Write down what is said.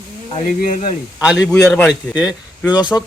আলী ভুইয়ার বাড়ি। আলী ভুইয়ার বাড়িতে। প্রিয় দর্শক।